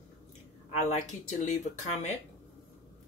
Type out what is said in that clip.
I'd like you to leave a comment.